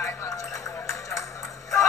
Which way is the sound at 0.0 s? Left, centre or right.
Left.